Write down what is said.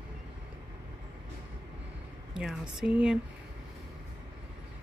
Y'all seeing?